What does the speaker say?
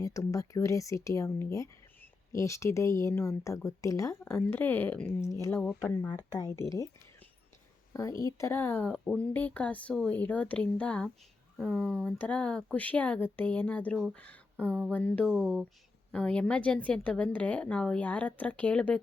ತುಂಬ ಕ್ಯೂರಿಯಾಸಿಟಿ ಅವನಿಗೆ, ಎಷ್ಟಿದೆ ಏನು ಅಂತ ಗೊತ್ತಿಲ್ಲ. ಅಂದರೆ ಎಲ್ಲ ಓಪನ್ ಮಾಡ್ತಾ ಇದ್ದೀರಿ. ಈ ಥರ ಹುಂಡಿ ಕಾಸು ಇಡೋದ್ರಿಂದ ಒಂಥರ ಖುಷಿ ಆಗುತ್ತೆ. ಏನಾದರೂ ಒಂದು ಎಮರ್ಜೆನ್ಸಿ ಅಂತ ಬಂದರೆ ನಾವು ಯಾರ ಹತ್ರ ಕೇಳಬೇಕು.